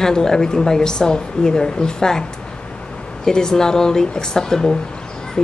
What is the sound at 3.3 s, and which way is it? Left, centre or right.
Speech, centre.